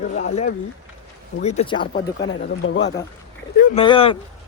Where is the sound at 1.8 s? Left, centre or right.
Left.